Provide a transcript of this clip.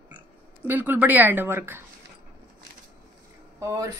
बिल्कुल बढ़िया hand work. और।